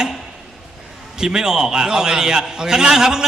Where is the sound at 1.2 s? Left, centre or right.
Centre.